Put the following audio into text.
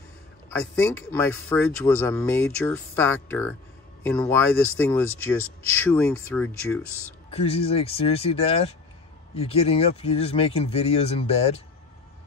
I think my fridge was a major factor in why this thing was just chewing through juice. Cruzy's like, seriously, Dad? You're getting up, you're just making videos in bed?